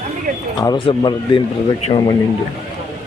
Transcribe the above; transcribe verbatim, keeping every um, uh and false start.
அரச மரத்தையும் பிரதட்சணம் பண்ணிட்டு.